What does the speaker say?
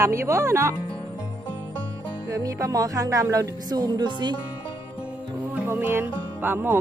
ำอยู่บ่เนาะ เผื่อมีปลาหมอคางดำเราซูมดูสิ โอ้ยบ่แมนปลาหมอ